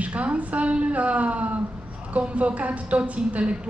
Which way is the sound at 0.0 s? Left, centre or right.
Right.